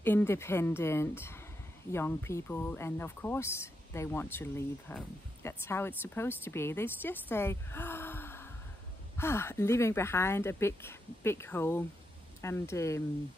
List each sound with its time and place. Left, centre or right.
0.0 s speech: centre